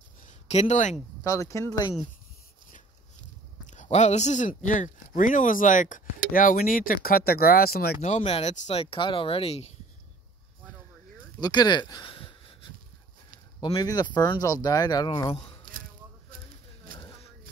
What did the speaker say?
Kindling. It's all the kindling. Wow, this isn't your... Rena was like, yeah, we need to cut the grass. I'm like, no, man, it's like cut already. What, over here? Look at it. Well, maybe the ferns all died. I don't know. Yeah, well, the ferns in the summer.